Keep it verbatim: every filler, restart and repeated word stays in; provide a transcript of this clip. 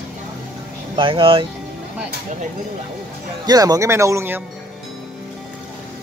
Bạn ơi. Với lại mượn cái menu luôn nha.